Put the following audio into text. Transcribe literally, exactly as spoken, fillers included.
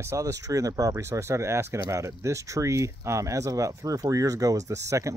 I saw this tree on their property, so I started asking about it. This tree, um, as of about three or four years ago, was the second